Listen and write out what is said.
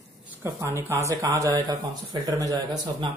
इसका पानी कहाँ से कहाँ जाएगा, कौन से फिल्टर में जाएगा, सब मैं।